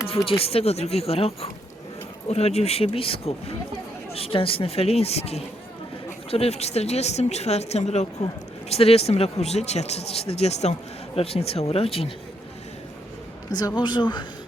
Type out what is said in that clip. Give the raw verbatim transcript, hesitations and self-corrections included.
Dwudziestego drugiego roku urodził się biskup Szczęsny Feliński, który w czterdziestym czwartym roku, w czterdziestym roku życia, czy czterdziestą rocznicę urodzin, założył